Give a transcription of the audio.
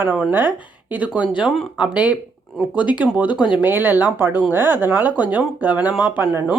உடனே இது கொஞ்சம் அப்படியே கொதிக்கும் போது கொஞ்சம் மேலெல்லாம் படுங்க. அதனால் கொஞ்சம் கவனமாக பண்ணணும்.